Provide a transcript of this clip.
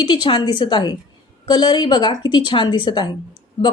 किती छान दिसत आहे. कलरही बघा किती छान दिसत आहे.